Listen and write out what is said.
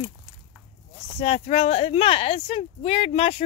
Psathyrella, some weird mushroom.